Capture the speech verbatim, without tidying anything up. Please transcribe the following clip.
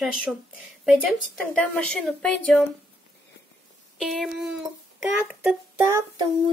Хорошо. Пойдемте тогда в машину, пойдем. Эм, как-то так там.